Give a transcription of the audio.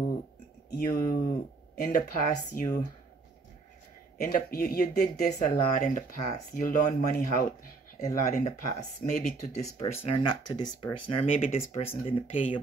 You in the past, you did this a lot in the past. You loaned money out a lot in the past, maybe to this person or not to this person, or maybe this person didn't pay you.